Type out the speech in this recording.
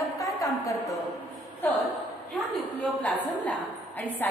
काय काम करतं? तर ह्या न्यूक्लिओप्लाझमला आणि